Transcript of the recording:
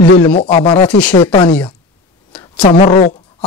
للمؤامرات الشيطانية تمر.